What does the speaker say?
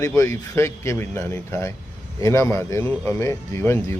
પર ઇફેક્ટ કેવી રીતના નહીં થાય એના માટેનું અમે જીવન જીવવા.